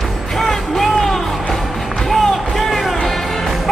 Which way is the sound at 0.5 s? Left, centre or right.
Centre.